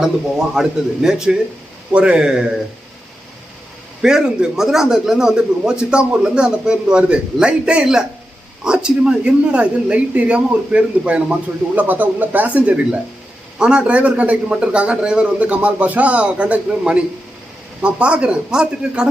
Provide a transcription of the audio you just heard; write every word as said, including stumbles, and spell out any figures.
கடந்து போவோம். அடுத்தது, நேற்று ஒரு பேருந்து மதுராந்தகத்துலேருந்து வந்துட்டு இருக்கும்போது சித்தாமூர்லேருந்து அந்த பேருந்து வருது. லைட்டே இல்லை. ஆச்சரியமா, என்னடா இது லைட் எரியாமல் ஒரு பேருந்து பயணமான்னு சொல்லிட்டு உள்ளே பார்த்தா உள்ள பேசஞ்சர் இல்லை. ஆனால் டிரைவர் கண்டக்டர் மட்டும் இருக்காங்க. டிரைவர் வந்து கமால் பாஷா, கண்டக்டர் மணி. நான் பார்க்குறேன், பார்த்துட்டு கடந்து.